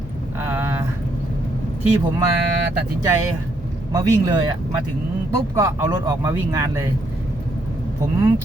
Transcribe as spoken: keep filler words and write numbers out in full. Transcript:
อ่า ที่ผมมาตัดสินใจมาวิ่งเลยอะมาถึงปุ๊บก็เอารถออกมาวิ่งงานเลย ผม